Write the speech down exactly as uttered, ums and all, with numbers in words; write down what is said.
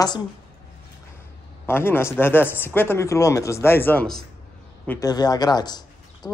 Máximo. Imagina essa dez dessa, cinquenta mil quilômetros, dez anos. O I P V A grátis.